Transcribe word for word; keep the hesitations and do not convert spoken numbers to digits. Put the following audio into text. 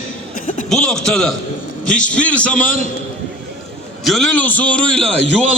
Bu noktada hiçbir zaman gönül huzuruyla yuva